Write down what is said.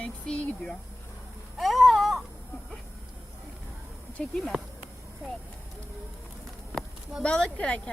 İkisi iyi gidiyor. Çekeyim mi? Çek. Balık kraker.